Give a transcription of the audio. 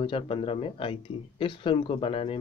2015 में आई थी। इस फिल्म को बनाने।